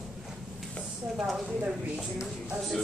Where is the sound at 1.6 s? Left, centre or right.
Centre.